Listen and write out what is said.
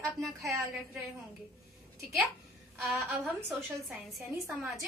अपना ख्याल रख रहे होंगे। ठीक है, अब हम सोशल साइंस यानी सामाजिक।